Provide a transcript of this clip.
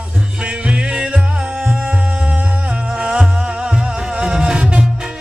Mi vida.